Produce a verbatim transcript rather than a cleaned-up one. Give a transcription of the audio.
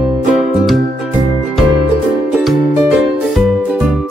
(no speech)